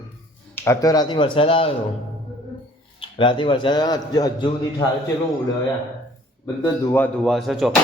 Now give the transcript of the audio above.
આ તો રાતે વરસાદ આવ્યો, રાતે વરસાદ આવ્યો, હજુ સુધી ઠાર ચેલો ઉડ્યા, બધો ધુવા ધુવા છે ચોક.